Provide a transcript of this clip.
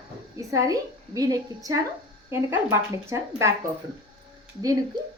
ఈసారి వీనెక్ ఇచ్చాను, వెనకాల బటన్ ఇచ్చాను, బ్యాక్ ఓపెన్. దీనికి.